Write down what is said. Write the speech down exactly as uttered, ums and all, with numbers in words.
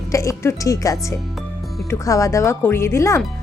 একটু ঠিক আছে। একটু খাওয়া দাওয়া করিয়ে দিলাম।